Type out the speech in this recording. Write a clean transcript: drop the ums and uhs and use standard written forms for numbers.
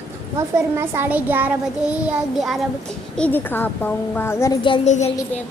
और फिर मैं 11:30 बजे या 11 बजे ही दिखा पाऊँगा, अगर जल्दी जल्दी पेपर।